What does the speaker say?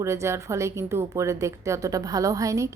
পুড়ে যাওয়ার ফলে কিন্তু উপরে দেখতে অতটা ভালো হয়নি।